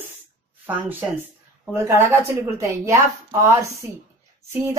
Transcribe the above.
Functions. உங்களுக்கு அழகா சொல்லி கொடுத்தேன். FRC. C.